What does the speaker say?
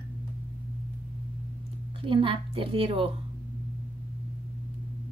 Clean up the little.